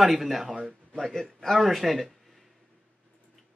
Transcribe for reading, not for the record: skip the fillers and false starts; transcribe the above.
even that hard. Like, I don't understand it.